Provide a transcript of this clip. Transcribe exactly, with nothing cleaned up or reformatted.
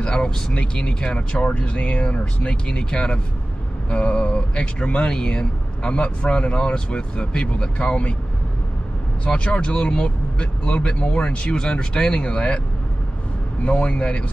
I don't sneak any kind of charges in or sneak any kind of uh, extra money in. I'm upfront and honest with the people that call me. So I charge a little more, a little bit more, and she was understanding of that, knowing that it was.